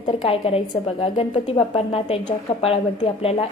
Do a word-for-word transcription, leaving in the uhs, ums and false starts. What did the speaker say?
तर काय करायचं बघा, गणपती बाप्पांना त्यांच्या कपाळावरती आपल्याला.